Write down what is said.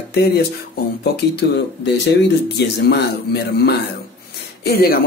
Bacterias o un poquito de ese virus diezmado, mermado. Y llegamos.